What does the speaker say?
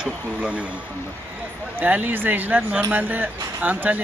Çok gururlanıyorum bu konuda. Değerli izleyiciler, normalde Antalya